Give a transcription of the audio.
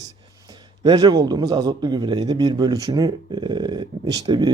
Verecek olduğumuz azotlu gübreyi de 1/3'ünü işte bir